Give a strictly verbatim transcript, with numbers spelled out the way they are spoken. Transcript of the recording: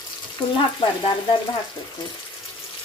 Full ಹಾಕಬಾರ್ದು, ಅರ್ಧ ಅರ್ಧ ಹಾಕಬೇಕು.